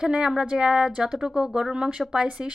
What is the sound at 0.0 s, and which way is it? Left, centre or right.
A woman's voice, centre.